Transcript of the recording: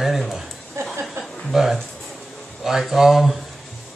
Anyway. But like all